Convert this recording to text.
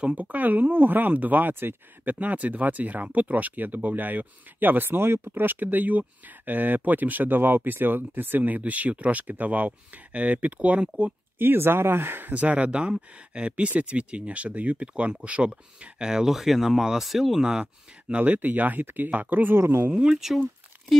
Вам покажу, ну, грам 20, 15-20 грам. Потрошки я додаю. Я весною потрошки даю, потім ще давав після інтенсивних дощів, трошки давав підкормку. І зараз дам після цвітіння ще даю підкормку, щоб лохина мала силу налити ягідки. Так, розгорнув мульчу. І